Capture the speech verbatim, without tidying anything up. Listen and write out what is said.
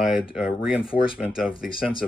Uh, reinforcement of the sense of